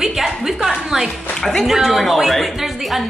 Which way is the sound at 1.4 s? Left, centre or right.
Centre.